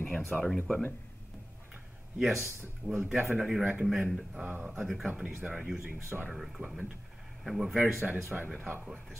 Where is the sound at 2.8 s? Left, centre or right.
Centre.